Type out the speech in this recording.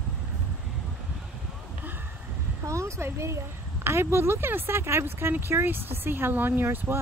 How long is my video? I will look in a sec. I was kind of curious to see how long yours was.